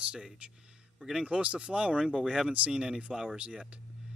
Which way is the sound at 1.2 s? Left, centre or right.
Right.